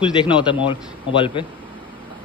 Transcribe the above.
कुछ देखना होता है मोबाइल पे।